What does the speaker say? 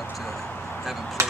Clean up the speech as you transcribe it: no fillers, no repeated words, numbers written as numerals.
Haven't played.